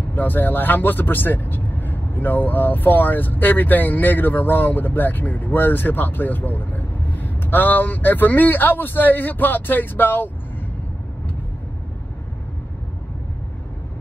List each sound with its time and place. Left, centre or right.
0.1 s speech: left